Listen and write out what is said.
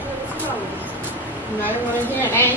No, I want to hear it.